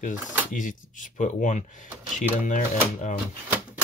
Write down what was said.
Because it's easy to just put one sheet in there and